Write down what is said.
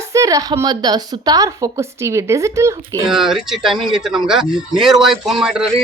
Naseer Ahmed Sutar, Focus TV digital, Hukkeri. Rich timing ಐತಿ ನಮ್ಗೆ. ನೇರವಾಗಿ ಫೋನ್ ಮಾಡ್ರಿ.